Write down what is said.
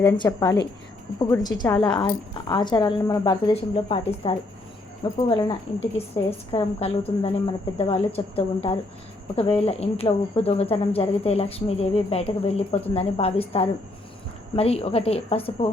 లేదని చెప్పాలి. ఉప్పు గురించి చాలా ఆచారాలను మన భారతదేశంలో పాటిస్తారు. ఉప్పు వలన ఇంటికి శ్రేయస్కరం కలుగుతుందని మన పెద్దవాళ్ళు చెప్తూ ఉంటారు. ఒకవేళ ఇంట్లో ఉప్పు దొంగతనం జరిగితే లక్ష్మీదేవి బయటకు వెళ్ళిపోతుందని భావిస్తారు. మరి ఒకటి పసుపు.